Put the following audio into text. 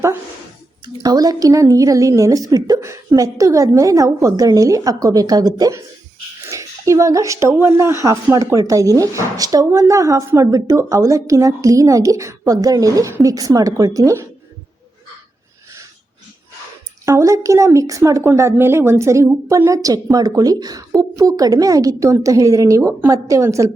ಅವಲಕ್ಕಿನ ನೀರಲ್ಲಿ ನೆನೆಸ್ಬಿಟ್ಟು ಮೆತ್ತಗಾದ್ಮೇಲೆ ನಾವು ಒಗ್ಗರಣೆಯಲ್ಲಿ ಹಾಕ್ಕೋಬೇಕಾಗುತ್ತೆ. ಇವಾಗ ಸ್ಟೌವನ್ನು ಆಫ್ ಮಾಡ್ಕೊಳ್ತಾ ಇದ್ದೀನಿ. ಸ್ಟೌವನ್ನು ಆಫ್ ಮಾಡಿಬಿಟ್ಟು ಅವಲಕ್ಕಿನ ಕ್ಲೀನಾಗಿ ಒಗ್ಗರಣೆಯಲ್ಲಿ ಮಿಕ್ಸ್ ಮಾಡ್ಕೊಳ್ತೀನಿ. ಅವಲಕ್ಕಿನ ಮಿಕ್ಸ್ ಮಾಡ್ಕೊಂಡಾದ್ಮೇಲೆ ಒಂದ್ಸರಿ ಉಪ್ಪನ್ನು ಚೆಕ್ ಮಾಡ್ಕೊಳ್ಳಿ. ಉಪ್ಪು ಕಡಿಮೆ ಆಗಿತ್ತು ಅಂತ ಹೇಳಿದರೆ ನೀವು ಮತ್ತೆ ಒಂದು ಸ್ವಲ್ಪ.